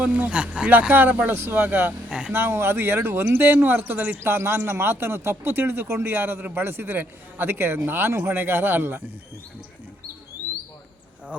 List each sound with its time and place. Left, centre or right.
0.0 s speech: centre
0.7 s speech: right
2.0 s speech: centre
2.3 s speech: right